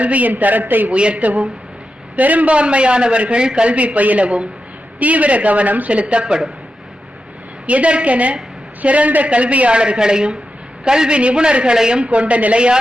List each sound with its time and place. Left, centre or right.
0.0 s a man's voice: right
7.7 s a man's voice: centre